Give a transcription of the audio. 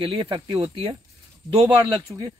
के लिए इफेक्टिव होती है। 2 बार लग चुकी है।